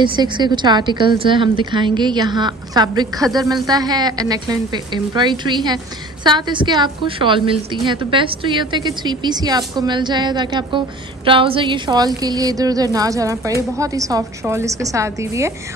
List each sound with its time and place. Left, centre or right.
0.0 s a woman's voice: centre